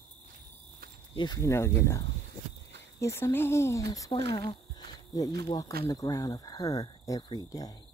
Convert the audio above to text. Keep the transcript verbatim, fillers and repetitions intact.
If you know, you know. It's a man's world. Yet you walk on the ground of her every day.